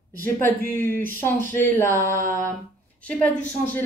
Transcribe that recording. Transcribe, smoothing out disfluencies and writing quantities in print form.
J'ai pas dû changer la.